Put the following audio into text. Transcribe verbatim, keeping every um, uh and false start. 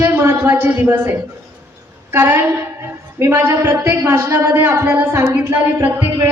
महत्वाचे दिवस आहे, कारण मी माझ्या प्रत्येक भाषणामध्ये आपल्याला सांगितलं आणि प्रत्येक वेळेस.